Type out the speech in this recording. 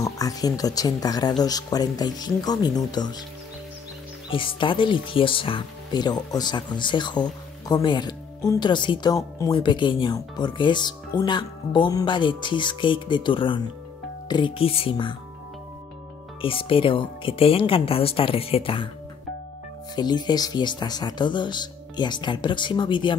A 180 grados 45 minutos. Está deliciosa, pero os aconsejo comer un trocito muy pequeño porque es una bomba de cheesecake de turrón. Riquísima. Espero que te haya encantado esta receta. Felices fiestas a todos y hasta el próximo vídeo.